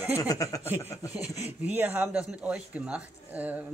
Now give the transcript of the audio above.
Wir haben das mit euch gemacht.